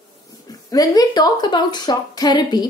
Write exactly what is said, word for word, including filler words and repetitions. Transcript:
When we talk about shock therapy,